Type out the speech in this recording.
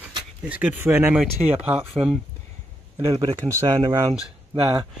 It's good for an MOT apart from a little bit of concern around there.